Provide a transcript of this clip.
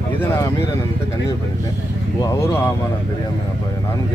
இதை நான் அமீரன்ட்ட கன்வே பண்ணிட்டேன். ஓ, அவரும் ஆமாம் நான் தெரியாமல் அப்போ நானும்.